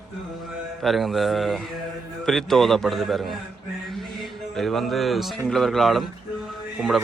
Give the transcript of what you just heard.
பாருங்க, இந்த பிரித்தோதப்படுது பாருங்க. இது வந்து சிங்களவர்களாலும் கும்பிட.